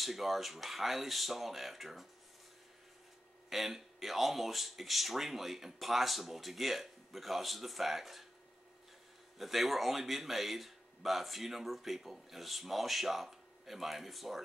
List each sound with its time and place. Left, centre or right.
0.0 s speech: centre
3.4 s speech: centre
9.4 s speech: centre